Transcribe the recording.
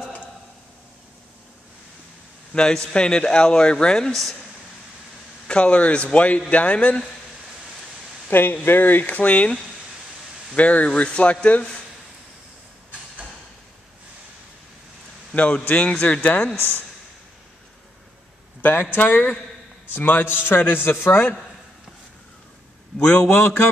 Nice painted alloy rims. Color is white diamond. Paint very clean, very reflective. No dings or dents. Back tire, as much tread as the front. Wheel well cover.